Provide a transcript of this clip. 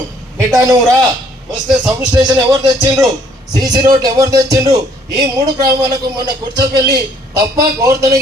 బిడ్డ నువ్వు రా, వస్తే సబ్ స్టేషన్ ఎవరు తెచ్చిండ్రు, సీసీ రోడ్లు ఎవరు తెచ్చిండ్రు? ఈ 3 గ్రామాలకు మొన్న కుర్చపల్లి తప్ప గోవర్ధన.